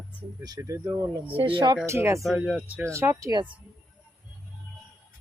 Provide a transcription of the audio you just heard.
সেটাই তো বললাম, মোদি সে সব একা একা ঠিক আছে। কোথায় যাচ্ছেন? সব ঠিক আছে।